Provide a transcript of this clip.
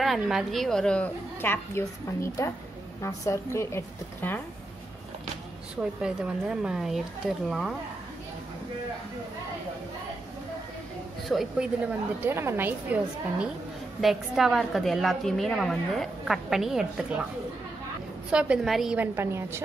அந்த மாதிரி ஒரு கேப் யூஸ் பண்ணிவிட்டு நான் சர்க்கிள் எடுத்துக்கிறேன். ஸோ இப்போ இதை வந்து நம்ம எடுத்துடலாம். ஸோ இப்போ இதில் வந்துட்டு நம்ம நைஃப் யூஸ் பண்ணி இந்த எக்ஸ்ட்ராவாக இருக்கிறது எல்லாத்தையுமே நம்ம வந்து கட் பண்ணி எடுத்துக்கலாம். ஸோ இப்போ இந்த மாதிரி ஈவன் பண்ணியாச்சு.